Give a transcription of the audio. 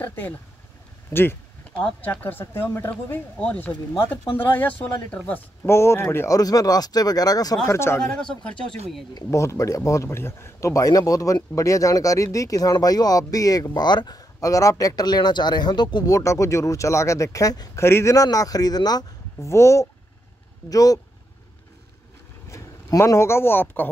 तेल जी आप चेक कर सकते हो मीटर को भी और इसे भी, मात्र 15 या 16 लीटर बस। बहुत बढ़िया। और उसमें रास्ते वगैरह का सब खर्चा आ गया, का सब खर्चा उसी में ही है जी। बहुत बढ़िया, बहुत बढ़िया। तो भाई ने बहुत बढ़िया जानकारी दी। किसान भाइयों, आप भी एक बार अगर आप ट्रैक्टर लेना चाह रहे हैं तो कुबोटा को जरूर चला के देखें। खरीदना ना खरीदना वो जो मन होगा वो आपका।